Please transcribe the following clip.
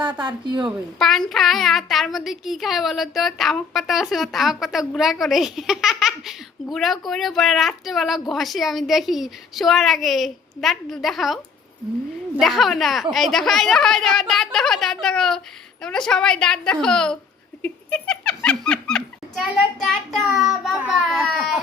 তার কি হবে? পান খায় আর তার মধ্যে কি খায় বলো তো? তামাক পাতা আছে না, তামাক পাতা গুঁড়া করে, গুঁড়া করে পরে রাত্রেবেলা ঘষে আমি দেখি শোয়ার আগে। দাঁত দেখাও, দেখাও না, এই দেখো, এই দেখো, এই দেখো, দাঁত দেখো, দাঁত দেখো, তোমরা সবাই দাঁত দেখো। চলো টাটা, বাবাই।